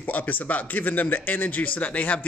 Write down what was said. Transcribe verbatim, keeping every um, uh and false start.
Up. It's about giving them the energy so that they have the